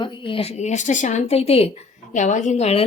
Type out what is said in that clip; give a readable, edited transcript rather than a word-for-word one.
ಎಷ್ಟು ಶಾಂತ ಐತಿ, ಯಾವಾಗ ಹಿಂಗೆ ಅಳಲ್ಲ.